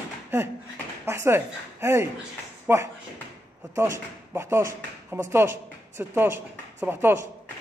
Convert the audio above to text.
ها أحسن. هاي 1 13 14 15 16 17.